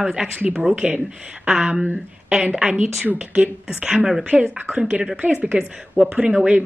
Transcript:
It's actually broken, and I need to get this camera replaced. I couldn't get it replaced because we're putting away.